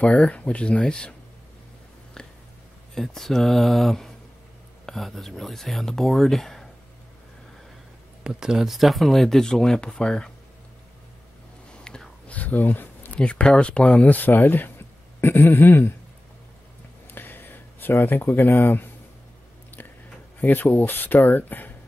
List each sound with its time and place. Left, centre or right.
0.0 s speech: left
2.2 s a sound: centre
2.9 s speech: centre
8.2 s speech: centre
11.8 s whispering: centre
12.4 s speech: left
13.2 s speech: centre; by 15.9 s left
17.1 s a sound: left
18.0 s speech: left
20.3 s speech: left